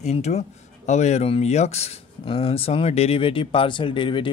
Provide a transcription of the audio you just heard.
Into अब हेरौँ, यक्ससँग derivative, partial derivative.